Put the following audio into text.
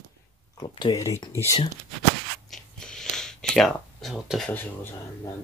Klopt weer iets niet, hè? Ja, zal het even zo zijn dan.